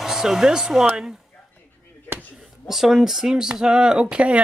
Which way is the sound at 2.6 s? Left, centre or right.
Centre.